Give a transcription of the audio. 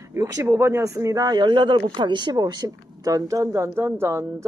65번이었습니다. 18 곱하기 15, 10, 전전전전전.